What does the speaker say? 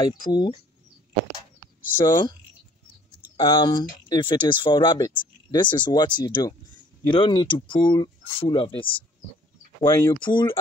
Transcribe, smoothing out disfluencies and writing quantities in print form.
I pull. So if it is for rabbit, this is what you do. You don't need to pull full of this. When you pull.